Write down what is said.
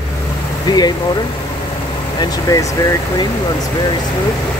V8 motor. Engine bay is very clean, runs very smooth.